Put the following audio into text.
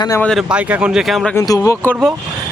এখানে আমাদের বাইক এখন রেখে আমরা কিন্তু উপভোগ করব।